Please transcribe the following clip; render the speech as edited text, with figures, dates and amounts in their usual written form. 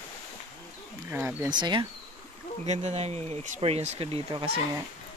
Grabe, ang saya. Ang ganda ng experience ko dito kasi nga.